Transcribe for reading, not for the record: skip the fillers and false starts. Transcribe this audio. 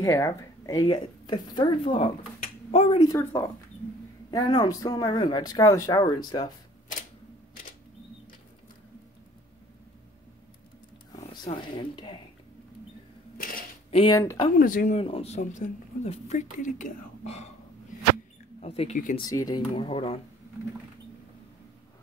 Have the third vlog. Already third vlog. Yeah, I know, I'm still in my room. I just got out of the shower and stuff. Oh, it's not him, dang. And I want to zoom in on something. Where the frick did it go? I don't think you can see it anymore. Hold on.